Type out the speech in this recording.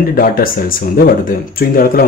Daughter cells வந்து வருது. So இந்த இடத்துல.